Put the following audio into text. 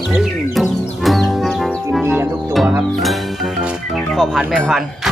เฮ้ย กินดีกันทุกตัวครับ พ่อพันธุ์แม่พันธุ์